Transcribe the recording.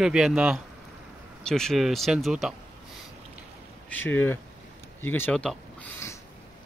这边呢，就是仙足岛，是一个小岛。